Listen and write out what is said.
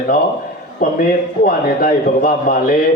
နော်။ ပမ့ၢ်ကွၢ်န့ၣ်တၢ်အံၤ ပကဘၣ်မၤလၢ